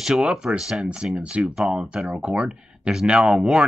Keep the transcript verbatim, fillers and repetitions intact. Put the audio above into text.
Show up for his sentencing in Sioux Falls federal court. There's now a warrant.